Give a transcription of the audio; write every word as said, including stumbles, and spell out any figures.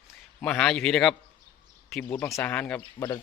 มาหาอยู่พี่เลยครับ พี่บุตรบางสาหารครับบัดดอน.